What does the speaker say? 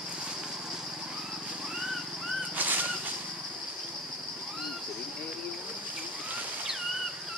Green area.